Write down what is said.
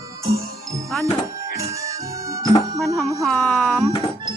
ร้อนอยู่ มันหอมหอมๆ